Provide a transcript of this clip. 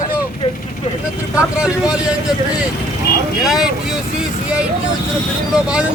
వినతి పత్రాలు ఇవ్వాలి అని చెప్పి ఏఐటియుసి, సిఐటియు ఇచ్చిన పిలుపులో భాగంగా.